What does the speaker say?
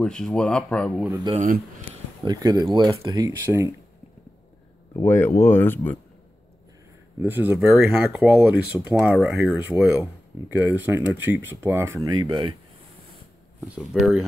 Which is what I probably would have done. They could have left the heatsink the way it was, but this is a very high quality supply right here as well. Okay, this ain't no cheap supply from eBay. It's a very